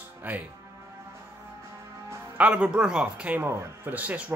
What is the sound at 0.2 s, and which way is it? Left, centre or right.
Speech, right.